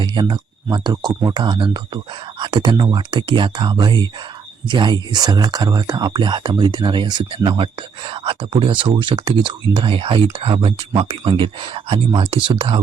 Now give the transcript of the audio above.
यांना मात्र खूप मोठा आनंद होतो. आता त्यांना वाटतं की आता आभा हे जे आहे हे सगळा कारभार आता आपल्या हातामध्ये देणार आहे असं त्यांना वाटतं. आता पुढे असं होऊ शकतं की जो इंद्र आहे हा इंद्र आबांची माफी मागेल आणि मालतीसुद्धा.